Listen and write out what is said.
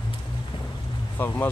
Θαυμάζω.